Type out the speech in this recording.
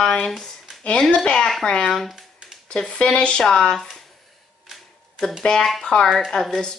Lines in the background to finish off the back part of this